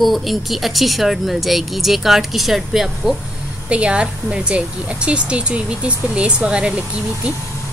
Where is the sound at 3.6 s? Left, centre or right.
Centre.